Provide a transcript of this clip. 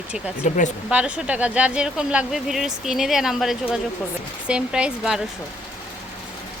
ঠিক আছে। এটা প্রাইস 1200 টাকা। যার যেরকম লাগবে ভিডিওর স্ক্রিনে দেওয়া নাম্বারে যোগাযোগ করবে। Same price 1200।